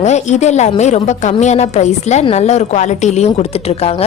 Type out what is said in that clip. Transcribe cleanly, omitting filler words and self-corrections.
இது எல்லாமே ரொம்ப கம்மியான ப்ரைஸில் நல்ல ஒரு குவாலிட்டிலையும் கொடுத்துட்ருக்காங்க.